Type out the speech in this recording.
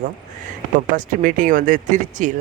இப்போ first meeting வந்து திருச்சி.